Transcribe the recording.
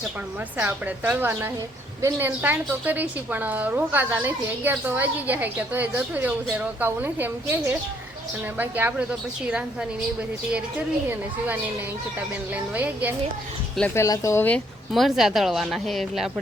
પણ મરચાં આપણે તળવાના છે. બેનને તાણ તો કરી છે પણ રોકાતા નથી. 11 તો વાગી ગયા છે કે તોય જતું રહેવું છે, રોકાવું નથી એમ કે છે. અને બાકી આપણે તો પછી રાંધવાની ને એ બધી તૈયારી કરવી છે અને શિવાની ને અંકિતાબેન લઈને વયા ગયા છે. એટલે પહેલાં તો હવે મરચાં તળવાના છે, એટલે આપણે.